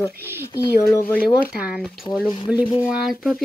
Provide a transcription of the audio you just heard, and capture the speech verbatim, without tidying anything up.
Io lo volevo tanto, lo volevo proprio.